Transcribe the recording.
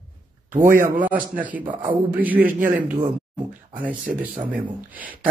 Tvoja vlastná chyba a ubližuješ nielen druhému, ale aj sebe samému.